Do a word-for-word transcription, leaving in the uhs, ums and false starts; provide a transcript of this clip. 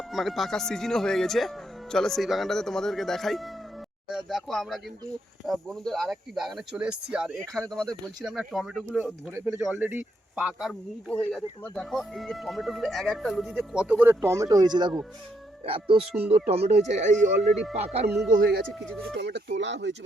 মানে পাকা সিজনও হয়ে গেছে। চলো সেই বাগানটাতে তোমাদেরকে দেখাই। দেখো আমরা কিন্তু বন্ধুদের আরেকটি বাগানে চলে এসেছি। আর এখানে তোমাদের বলছিলাম না টমেটোগুলো ধরে ফেলেছে অলরেডি, পাকার মুখও হয়ে গেছে। তোমরা দেখো এই যে টমেটোগুলো এক একটা লতিতে কত করে টমেটো হয়েছে, দেখো এত সুন্দর টমেটো হয়েছে। এই অলরেডি পাকার মুখও হয়ে গেছে, কিছু কিছু টমেটো তোলা হয়েছে।